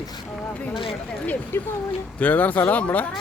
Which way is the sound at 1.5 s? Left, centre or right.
Left.